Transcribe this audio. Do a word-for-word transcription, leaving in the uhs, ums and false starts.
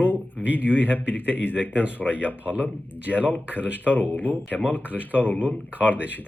Videoyu hep birlikte izledikten sonra yapalım. Celal Kılıçdaroğlu, Kemal Kılıçdaroğlu'nun kardeşidir.